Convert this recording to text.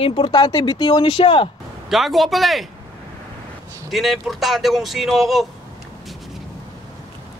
Importante, bitiwan niyo siya. Gago ka pala eh. Hindi na importante kung sino ako.